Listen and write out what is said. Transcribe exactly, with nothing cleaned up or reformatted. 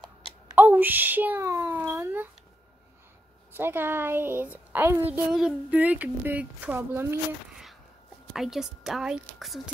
Ocean. So guys, I there's a big, big problem here. I just died because of the